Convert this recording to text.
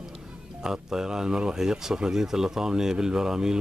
الطيران المروحي يقصف مدينة اللطامنة بالبراميل.